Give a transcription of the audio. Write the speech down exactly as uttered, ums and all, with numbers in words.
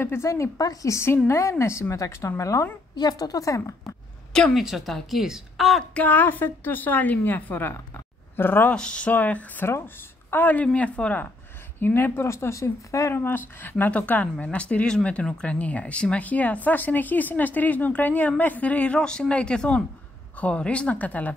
Επειδή δεν υπάρχει συναίνεση μεταξύ των μελών για αυτό το θέμα. Και ο Μητσοτάκης ακάθετος άλλη μια φορά. Ρώσο εχθρός άλλη μια φορά. Είναι προς το συμφέρον μας να το κάνουμε, να στηρίζουμε την Ουκρανία. Η Συμμαχία θα συνεχίσει να στηρίζει την Ουκρανία μέχρι οι Ρώσοι να ιτηθούν, χωρίς να καταλαβαίνει.